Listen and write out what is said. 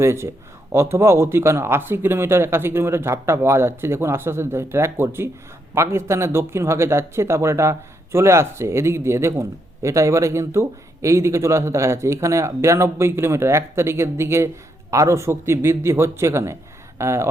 হয়েছে, অথবা অতি, কারণ 80 কিলোমিটার 81 কিলোমিটার ঝাপটা পাওয়া যাচ্ছে। দেখুন আস্তে আস্তে ট্র্যাক করছি, পাকিস্তানের দক্ষিণ ভাগে যাচ্ছে, তারপর এটা চলে আসছে এদিক দিয়ে। দেখুন এটা এবারে কিন্তু এই দিকে চলে আসতে দেখা যাচ্ছে। এখানে 92 কিলোমিটার 1 তারিখের দিকে আরও শক্তি বৃদ্ধি হচ্ছে এখানে।